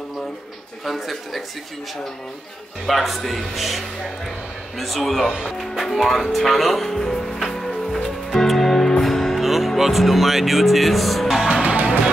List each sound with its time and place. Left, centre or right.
0.8 s speech: centre
2.9 s speech: centre
7.6 s music: centre
11.4 s music: right